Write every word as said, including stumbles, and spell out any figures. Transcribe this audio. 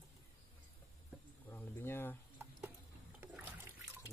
Kurang lebihnya.